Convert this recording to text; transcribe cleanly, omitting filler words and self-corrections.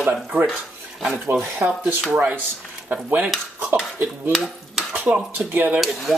That grit, and it will help this rice that when it's cooked, it won't clump together, it won't.